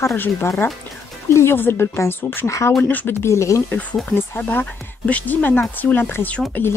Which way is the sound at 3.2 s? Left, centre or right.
Left.